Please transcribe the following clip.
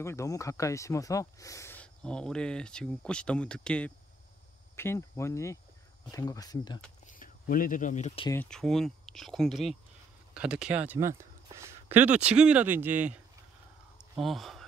이걸 너무 가까이 심어서 올해 지금 꽃이 너무 늦게 핀 원인이 된 것 같습니다. 원래대로라면 이렇게 좋은 줄콩들이 가득해야 하지만 그래도 지금이라도 이제